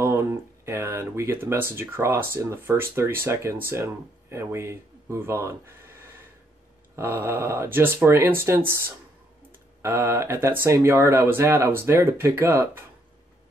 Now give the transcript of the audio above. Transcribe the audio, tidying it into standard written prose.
And we get the message across in the first 30 seconds, and we move on. Just for instance, at that same yard I was at, I was there to pick up